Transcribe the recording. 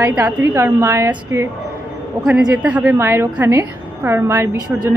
তাই তাড়াতাড়ি, কারণ মায়ের আজকে ওখানে যেতে হবে, মায়ের ওখানে, কারণ মায়ের বিসর্জনের।